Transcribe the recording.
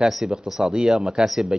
مكاسب اقتصادية، مكاسب.